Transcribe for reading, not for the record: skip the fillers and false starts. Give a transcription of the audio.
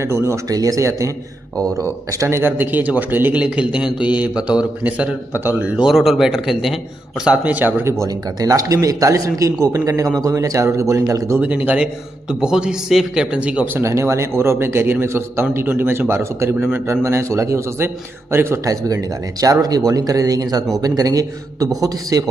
दोनों ऑस्ट्रेलिया से आते हैं। और एस्टन एगर देखिए जब ऑस्ट्रेलिया के लिए खेलते हैं तो ये बतौर फिनिशर, बतौर lower order batter खेलते हैं और साथ में 4 ओवर की बॉलिंग करते हैं। लास्ट गेम में 41 रन की इनको ओपन करने का मौका मिला, 4 ओवर की बॉलिंग डाल के 2 विकेट निकाले, तो बहुत ही सेफ कैप्टनसी के ऑप्शन रहने वाले हैं। और अपने कैरियर में 157 T20 match में 1200 करीब रन बनाए 16 की औसत से और 128 विकेट निकाले हैं। 4 ओवर की बॉलिंग करेंगे, साथ में ओपन करेंगे तो बहुत ही सेफ।